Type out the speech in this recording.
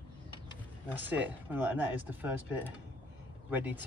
That's it. Right, and that is the first bit ready to